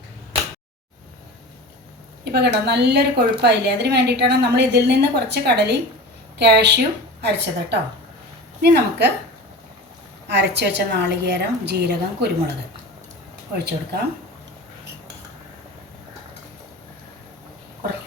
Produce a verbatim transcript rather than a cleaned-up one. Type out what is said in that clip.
ഇപ്പോൾ കേട്ടോ, നല്ലൊരു കൊഴുപ്പായില്ലേ? അതിന് വേണ്ടിയിട്ടാണ് നമ്മൾ ഇതിൽ നിന്ന് കുറച്ച് കടലയും കാഷ്യൂ അരച്ചത് കേട്ടോ. ഇനി നമുക്ക് അരച്ച് വെച്ച നാളികേരം, ജീരകം, കുരുമുളക് ഒഴിച്ചു കൊടുക്കാം. കുറച്ച്.